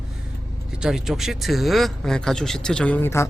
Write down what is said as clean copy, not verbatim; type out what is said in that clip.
뒷자리 쪽 시트, 네, 가죽 시트 적용이 다.